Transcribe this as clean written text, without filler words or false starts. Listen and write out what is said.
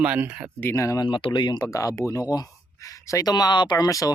At di na naman matuloy yung pag-aabono ko. So ito mga ka-farmers, oh.